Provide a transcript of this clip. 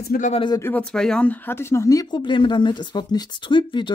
Jetzt mittlerweile seit über 2 Jahren hatte ich noch nie Probleme damit. Es wird nichts trüb wie